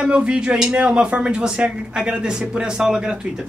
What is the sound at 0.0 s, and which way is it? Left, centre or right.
Speech, centre.